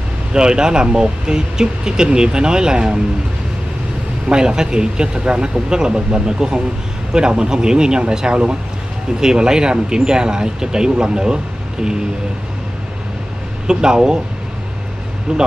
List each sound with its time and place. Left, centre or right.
0.3 s speech: centre
4.3 s speech: centre
13.7 s speech: centre
15.3 s speech: right